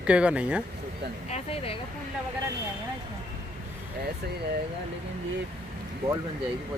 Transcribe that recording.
सूखेगा नहीं है, सूखता नहीं, ऐसा ही रहेगा, फूल वगैरह नहीं आएंगे ना इसमें, ऐसा ही रहेगा, लेकिन ये बॉल बन जाएगी।